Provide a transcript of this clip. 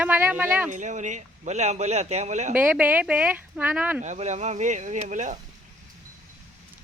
มาเร็ว มาเร็ว เร็ววันนี้เบิดแล้วเบิดแล้วแตงเบิดแล้ว เบเบเบมานอน เบิดแล้วมาพี่พี่เบิดแล้ว